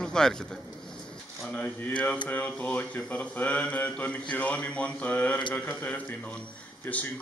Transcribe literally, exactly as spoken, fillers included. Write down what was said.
Να έρχεται. Παναγία Θεοτόκε Παρθένε των χειρών ημών τα έργα κατεύθυνον και.